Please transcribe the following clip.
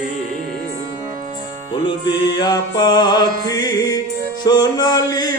হলদিয়া পাখি সোনালি।